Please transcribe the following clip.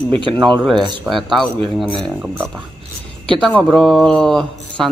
Bikin nol dulu ya supaya tahu gilingannya yang keberapa. Kita ngobrol.